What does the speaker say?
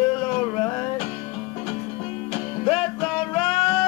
All right. That's all right.